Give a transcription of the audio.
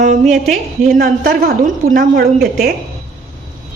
मी येथे हे नंतर घालून पुन्हा मळून घेते.